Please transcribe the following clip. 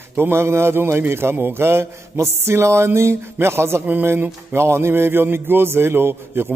תאמרנה אדוני מי כמוך, מציל עני מחזק ממנו, ועני מאביון מגוזלו. יקום.